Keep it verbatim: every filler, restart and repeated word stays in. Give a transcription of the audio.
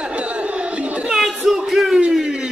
Mandzukic!